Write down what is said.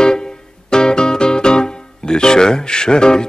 De